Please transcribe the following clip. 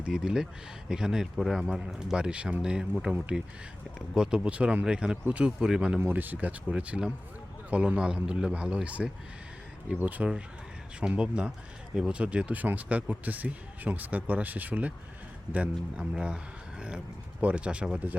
দিয়ে দিলে এখানে। এরপরে আমার বাড়ির সামনে মোটামুটি গত বছর আমরা এখানে প্রচুর পরিমাণে মরিচ গাছ করেছিলাম, ফলনও আলহামদুলিল্লাহ ভালো হয়েছে। এবছর সম্ভব না, এবছর যেহেতু সংস্কার করতেছি, সংস্কার করা শেষ হলে দেন আমরা পরে চাষাবাদে যাব।